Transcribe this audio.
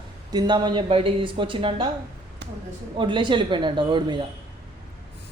తిందామని చెప్పి బయటికి తీసుకొచ్చిండంట, వదిలేసి వెళ్ళిపోయిండంట రోడ్డు మీద.